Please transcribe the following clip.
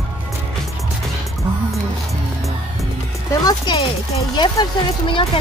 Vemos que Jefferson es un niño que